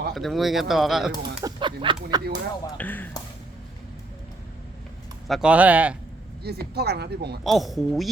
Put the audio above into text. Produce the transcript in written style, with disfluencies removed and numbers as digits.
จะมวยกันต่อครับ พี่พงษ์อะทีมคู่นี้ดิวนะ สกอร์เท่าไหร่ 20เท่ากันครับพี่พงษ์อะ โอ้โห